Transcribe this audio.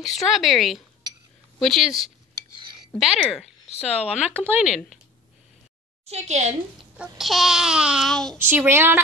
Strawberry, which is better, so I'm not complaining. Chicken. Okay. She ran out of